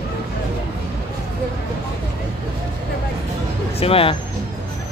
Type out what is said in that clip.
Si Maya.